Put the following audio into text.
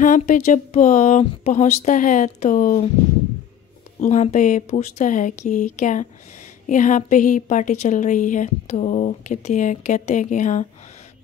यहाँ पे जब पहुँचता है तो वहाँ पे पूछता है कि क्या यहाँ पे ही पार्टी चल रही है, तो कहते हैं कि हाँ।